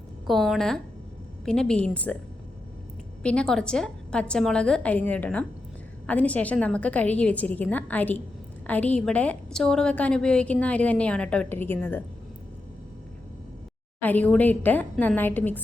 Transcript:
Cone, പിന്നെ beans, പിന്നെ കുറച്ച് പച്ചമുളക് അരിഞ്ഞിടണം. അതിനുശേഷം നമുക്ക് കഴുകി വെച്ചിരിക്കുന്ന അരി ഇവിടെ ചോറ് വെക്കാൻ ഉപയോഗിക്കുന്ന അരി തന്നെയാണ് കേട്ടോ ഇട്ടിരിക്കുന്നത്. അരി കൂടെ ഇട്ട് നന്നായിട്ട് മിക്സ്.